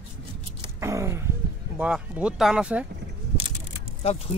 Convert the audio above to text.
বাহ, বহুত টান আছে। তাত।